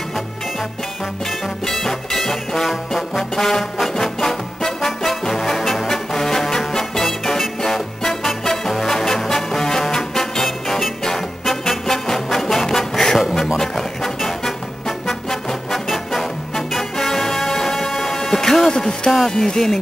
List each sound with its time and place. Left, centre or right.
1.7 s music: centre
2.9 s trombone: centre
3.9 s music: centre
19.2 s speech: centre